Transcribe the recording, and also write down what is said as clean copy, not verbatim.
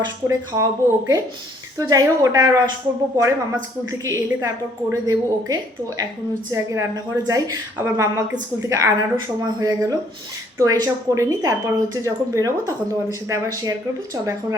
রস করে খাওয়াবো ওকে। তো যাই হোক, ওটা রস করবো পরে, মামা স্কুল থেকে এলে তারপর করে দেবো ওকে। তো এখন হচ্ছে আগে রান্নাঘরে যাই, আবার মাম্মাকে স্কুল থেকে আনারও সময় হয়ে গেল। তো এইসব করে নিই, তারপর হচ্ছে যখন বেরোবো তখন তোমাদের সাথে আবার শেয়ার করবো। চলো এখন।